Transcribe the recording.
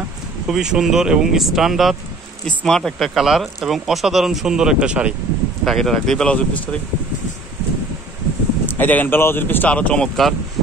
খুবই সুন্দর এবং স্ট্যান্ডার্ড স্মার্ট একটা কালার এবং অসাধারণ সুন্দর একটা শাড়ি। এটা রাখ, এই ব্লাউজের পিসটা দেখ। এই দেখেন ব্লাউজের পিসটা আরো চমৎকার।